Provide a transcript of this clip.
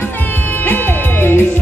Hey.